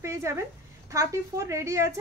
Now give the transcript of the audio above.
পেয়ে যাবেন। 34 রেডি আছে।